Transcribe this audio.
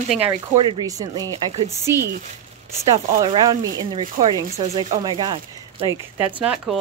Something I recorded recently, I could see stuff all around me in the recording. So I was like, oh my God, like that's not cool.